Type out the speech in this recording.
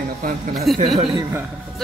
のファンとなっております。